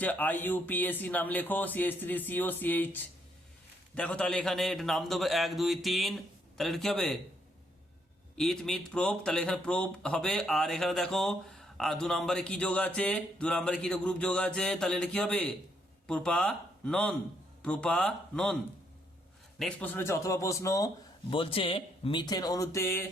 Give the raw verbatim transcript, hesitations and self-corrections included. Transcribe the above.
IUPAC নাম লেখো, CH three CO CH. দেখো, তাহলে এখানে এটা নাম দেবো এক দুই তিন, তাহলে এটা কি হবে? ইথ মিথ প্রোপ, তাহলে এখানে প্রোপ হবে। আর এখানে দেখো, আর দু নম্বরে কি যোগ আছে? দু নম্বরে কি গ্রুপ যোগ আছে? তাহলে এটা কি হবে? Propanone, propanone. নেক্সট প্রশ্ন হচ্ছে অথবা প্রশ্ন, বলছে মিথেন অণুতে।